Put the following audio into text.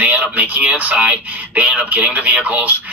They end up making it inside. They ended up getting the vehicles.